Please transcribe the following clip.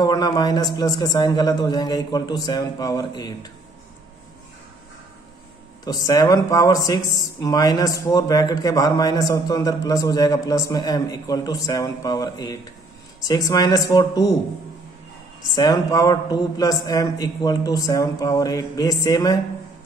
वरना minus plus के sign गलत हो जाएंगे, equal to 7 power 8। तो 7 power 6 minus 4 bracket के बाहर माइनस और तो अंदर प्लस हो जाएगा, प्लस में m equal to 7 power 8। 6 minus 4 2, 7 power 2 plus m equal to 7 power 8। Base same है।